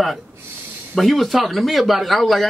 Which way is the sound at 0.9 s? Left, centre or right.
Centre.